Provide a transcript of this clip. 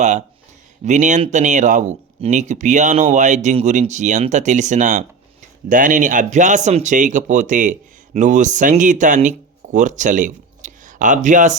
వినేంతనే రావు. నీకు పియానో వాయిద్యం గురించి ఎంత తెలిసినా దానిని అభ్యాసం చేయకపోతే నువ్వు సంగీతాన్ని కూర్చలేవు. అభ్యాసం.